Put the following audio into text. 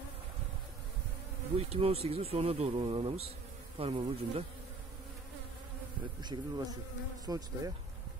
Bu 2018'in sonuna doğru olan anamız. Parmağın ucunda. Evet, bu şekilde dolaşıyor. Son çıtaya.